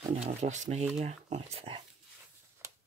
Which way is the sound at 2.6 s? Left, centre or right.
Right.